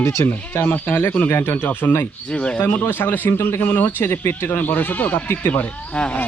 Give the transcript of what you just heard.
দিচ্ছেন না, 4 মাস না হলে কোনো guarantee warranty option নাই। জি ভাই। তাই মোটামুটি ছাগলের সিমটম দেখে মনে হচ্ছে যে পেট টেট অনেক বড় হয়েছে, তো গাব টিকতে পারে। হ্যাঁ।